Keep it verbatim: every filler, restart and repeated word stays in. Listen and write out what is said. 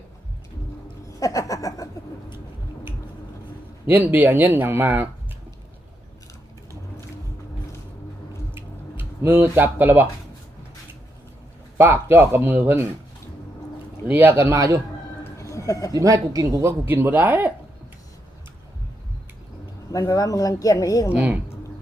เย็นเบียร์เย็นหยังมา มือจับกันแล้วบ่ ปากจ้อกับมือเพิ่น เลียกันมาอยู่ สิให้กูกินกูก็กูกินบ่ได้ มันแปลว่ามึงรังเกียจมาอีก อืม